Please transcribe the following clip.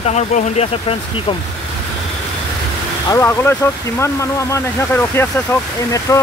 ডাঙৰ বৰষুণ দি আছে ফ্ৰেণ্ডছ, কি ক'ম। আৰু আগলৈ চাওক কিমান মানুহ আমাৰ নিচিনাকৈ ৰখি আছে। চাওক এই মেট্ৰ'।